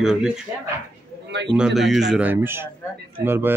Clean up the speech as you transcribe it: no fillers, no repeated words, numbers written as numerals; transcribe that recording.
Gördük. Bunlar da 100 liraymış. Bunlar bayağı.